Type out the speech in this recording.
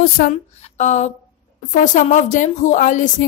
For some of them who are listening.